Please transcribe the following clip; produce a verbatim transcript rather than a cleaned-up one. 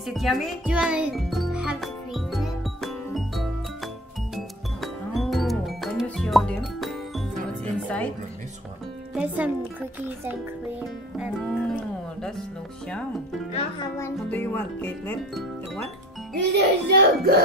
Is it yummy? Do you want to have the cream in it? Oh, can you show them what's inside? This one. There's some cookies and cream. And Oh, that looks yum. I'll have one. What do you want, Caitlin? The one? It is so good.